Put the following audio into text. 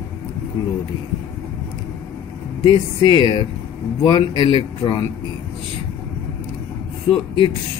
chlorine. They share one electron each. So its